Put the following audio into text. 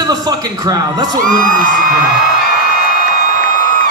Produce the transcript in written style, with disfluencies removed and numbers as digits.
The fucking crowd. That's what Woody needs to do.